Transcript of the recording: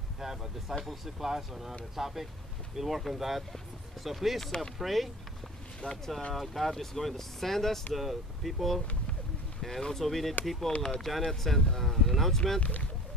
Have a discipleship class on another topic. We'll work on that. So please pray that God is going to send us the people. And also we need people. Janet sent an announcement.